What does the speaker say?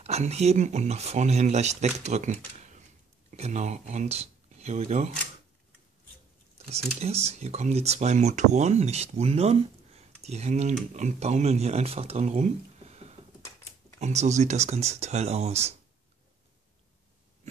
Anheben und nach vorne hin leicht wegdrücken. Genau, und here we go. Da seht ihr es. Hier kommen die zwei Motoren, nicht wundern. Die hängen und baumeln hier einfach dran rum. Und so sieht das ganze Teil aus.